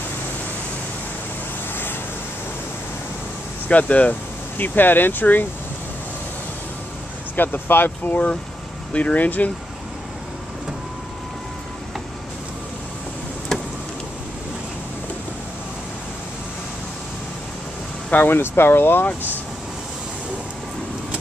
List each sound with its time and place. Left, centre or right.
3.6 s speech: left
7.3 s speech: left
13.5 s a sound: centre
18.1 s speech: left